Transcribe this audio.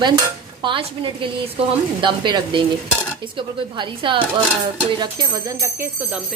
5 minute के लिए इसको हम दम पे रख देंगे। इसके ऊपर कोई भारी सा कोई रख के, वजन रख के इसको दम पे।